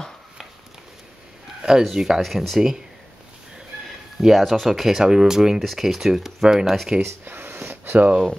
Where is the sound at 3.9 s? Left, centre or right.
Centre.